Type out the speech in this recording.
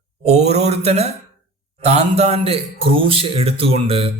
ഓരോരുത്തന് താൻ താന്റെ ക്രൂശ് എടുത്തുകൊണ്ട്.